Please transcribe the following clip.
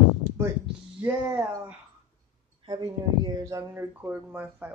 But yeah, Happy New Year's. I'm gonna record my fireworks.